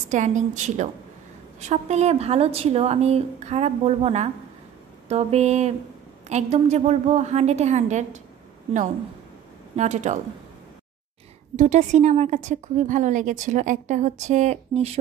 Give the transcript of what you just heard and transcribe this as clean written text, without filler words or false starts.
Standing ছিল। সব মিলিয়ে ভালো ছিল, আমি খারাপ বলবো না। তবে একদম যে বলবো 100-এ 100, no, not at all. দুটো সিন আমার কাছে খুবই ভালো লেগেছিল। একটা হচ্ছে নিশো।